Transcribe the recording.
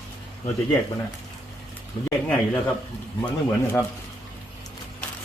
เราจะแยกมันนะ มันแยกง่ายอยู่แล้วครับ มันไม่เหมือนนะครับ